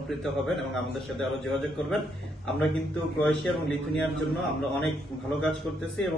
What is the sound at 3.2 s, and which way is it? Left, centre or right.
A man's voice, centre.